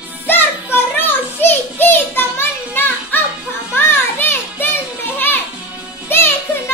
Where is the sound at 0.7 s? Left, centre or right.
Left.